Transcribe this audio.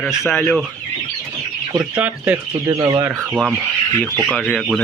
Переселю курчат тих туди наверх, вам їх покажу, як вони.